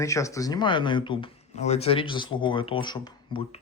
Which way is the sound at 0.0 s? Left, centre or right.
Centre.